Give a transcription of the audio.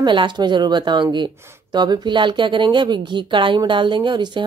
मैं लास्ट में जरूर बताऊंगी। तो अभी फिलहाल क्या करेंगे, अभी घी कढ़ाई में डाल देंगे और इसे।